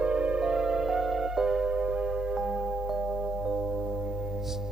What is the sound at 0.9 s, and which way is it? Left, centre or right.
Music, centre.